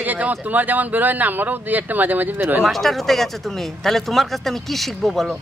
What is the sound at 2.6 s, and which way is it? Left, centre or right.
Speech, centre.